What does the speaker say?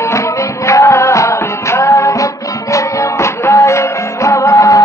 Меня, как играют слова.